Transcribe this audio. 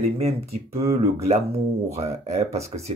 Aimait un petit peu le glamour, hein, parce que c'est